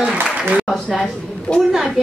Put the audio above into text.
Ausgleich. Una.